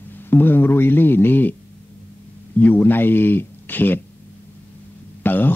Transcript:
เมืองรุยลี่นี้ อยู่ในเขต เต๋อ